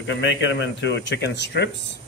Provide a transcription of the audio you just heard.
You can make them into chicken strips.